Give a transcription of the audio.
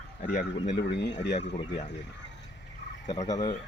അരിയാക്കി, നെല്ല് പുഴുങ്ങി അരിയാക്കി കൊടുക്കുകയാണ് ചെയ്യുന്നത്. ചിലർക്കത്.